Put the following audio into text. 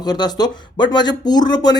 करत असतो, बट माझे पूर्णपणे.